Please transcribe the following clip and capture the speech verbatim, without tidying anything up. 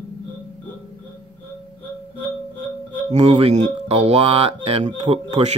Moving a lot and pu- pushing.